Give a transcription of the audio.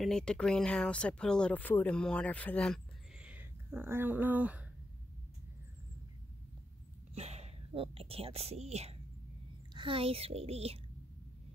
Underneath the greenhouse, I put a little food and water for them. I don't know. Oh, I can't see. Hi, sweetie.